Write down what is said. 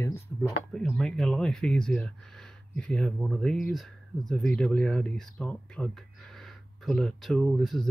Against the block, but you'll make your life easier if you have one of these. The VW Audi spark plug puller tool. This is